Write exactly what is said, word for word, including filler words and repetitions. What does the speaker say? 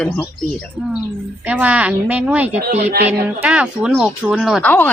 นหกปีแล้ว อืมแต่ว่าอันแม่น้วยจะตีเป็นเก้าศูนย์หกศูนย์โหลด เอา